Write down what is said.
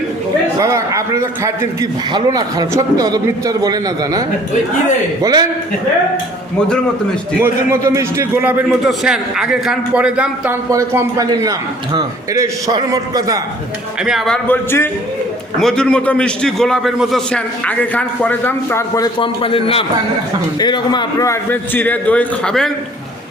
বাবা, আপনি তো খাচ্ছেন, কি ভালো না খারাপ? সত্যি অত মিথ্যা বলেন না তা না বলেন। মধুর মতো মিষ্টি। মধুর মতো মিষ্টি, গোলাপের মতো স্যান। আগে খান পরে দাম, তারপরে কোম্পানির নাম। হ্যাঁ। এটা সরমট কথা। আমি আবার বলছি, মধুর মতো মিষ্টি, গোলাপের মতো স্যান। আগে খান পরে দাম, তারপরে কোম্পানির নাম। এইরকম আপনারা আসবেন, চিড়ে দই খাবেন।